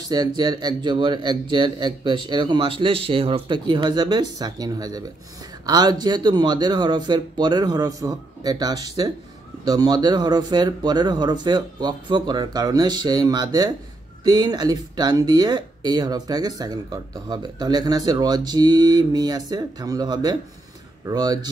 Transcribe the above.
এক জের এক জবর এক জের এক পেশ এরকম আসলে সেই হরফটা কি হয়ে যাবে? সাকিন হয়ে যাবে। আর যেহেতু মদের হরফের পরের হরফ এটা আসছে, তো মদের হরফের পরের হরফে ওয়াকফ করার কারণে সেই মাদে 3 আলিফ টান দিয়ে এই হরফটাকে সাকিন করতে হবে। তাহলে এখানে আছে রজি মি আছে, থামলে হবে।